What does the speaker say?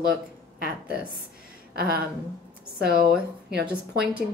Look at this. So, just pointing.